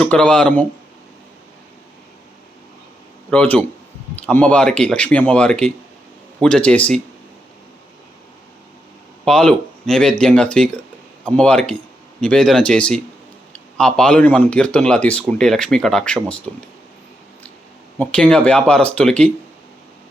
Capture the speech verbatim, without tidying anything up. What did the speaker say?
శుక్రవారము రోజు అమ్మవారికి, లక్ష్మీ అమ్మవారికి పూజ చేసి పాలు నైవేద్యంగా స్వీ అమ్మవారికి నివేదన చేసి ఆ పాలుని మనం తీర్థంలా తీసుకుంటే లక్ష్మీ కటాక్షం వస్తుంది. ముఖ్యంగా వ్యాపారస్తులకి.